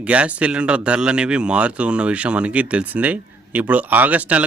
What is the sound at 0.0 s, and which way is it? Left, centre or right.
Speech, right.